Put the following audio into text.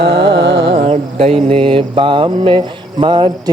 ডাইনে বামে মাটি।